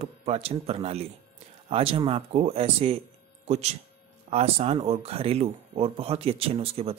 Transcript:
पाचन प्रणाली। आज हम आपको ऐसे कुछ आसान और घरेलू और बहुत ही अच्छे नुस्खे।